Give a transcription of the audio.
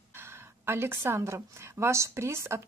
Александр, ваш приз от